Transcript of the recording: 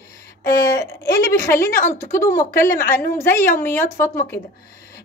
إيه اللي بيخليني انتقدهم واتكلم عنهم؟ زي يوميات فاطمة كده.